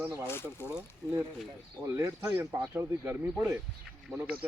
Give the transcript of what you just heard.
વાવેતર થોડો લેટ થઈ છે. હવે લેટ થઈ અને પાછળથી ગરમી પડે, માનો કે.